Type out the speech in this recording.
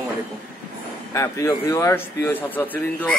আলাইকুম। হ্যাঁ, প্রিয় ভিউয়ার্স, প্রিয় ছাত্রছাত্রীবৃন্দ,